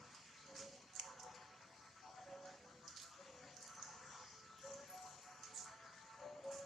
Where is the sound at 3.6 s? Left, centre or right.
Centre.